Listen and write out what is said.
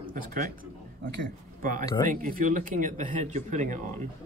That's correct. Okay. But I think if you're looking at the head you're putting it on,